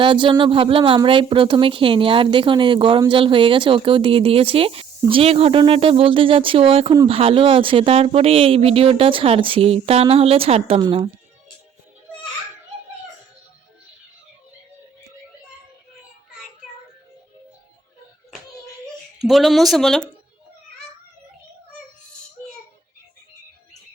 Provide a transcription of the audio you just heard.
তার জন্য ভাবলাম আমরাই প্রথমে খেয়ে নিই। আর দেখুন এই গরম জল হয়ে গেছে, ওকেও দিয়ে দিয়েছি। যে ঘটনাটা বলতে যাচ্ছি, ও এখন ভালো আছে, তারপরে এই ভিডিওটা ছাড়ছি, তা না হলে ছাড়তাম না। বলো মুসে বলো।